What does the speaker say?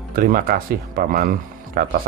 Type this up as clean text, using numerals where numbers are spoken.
Terima kasih, Paman, kata.